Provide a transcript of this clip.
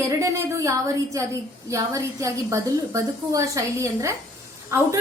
ಎರಡನೇದು ಯಾವ ರೀತಿಯಾಗಿ ಬದುಕುವ ಶೈಲಿ ಅಂದ್ರೆ ಔಟರ್.